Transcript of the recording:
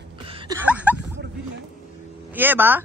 Yeah, ba?